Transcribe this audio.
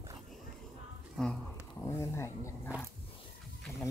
Ừ, cái này nhìn nó.